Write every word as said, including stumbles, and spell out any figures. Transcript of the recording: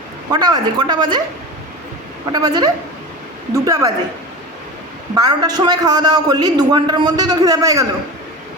কটা বাজে? কটা বাজে? কটা বাজে রে? দুটা বাজে। বারোটার সময় খাওয়া দাওয়া করলি, দু ঘন্টার মধ্যে তো খিদে পেয়ে গেল।